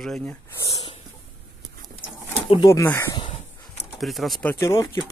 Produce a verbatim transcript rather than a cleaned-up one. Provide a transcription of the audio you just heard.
Удобно при транспортировке.